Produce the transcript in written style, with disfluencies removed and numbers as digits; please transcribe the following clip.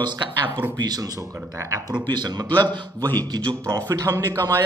उसका appropriation show करता है। एप्रोप्रिएशन मतलब वही कि जो प्रॉफिट हमने कमाया।